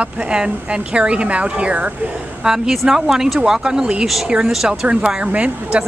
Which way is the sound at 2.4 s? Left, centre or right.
Centre.